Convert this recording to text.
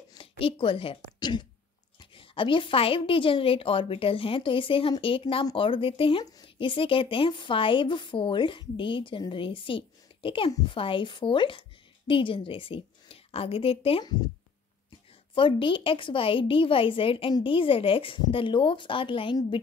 Equal है। अब ये 5 डिजनरेट ऑर्बिटल हैं तो इसे हम एक नाम और देते हैं, इसे कहते हैं 5 फोल्ड डीजनरेसी। ठीक है, 5 फोल्ड डीजनरेसी। आगे देखते हैं, For dxy, dyz and dzx, the lobes are lying